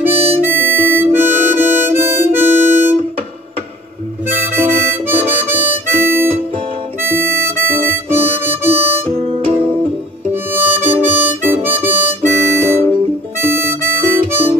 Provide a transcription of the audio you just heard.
(no speech)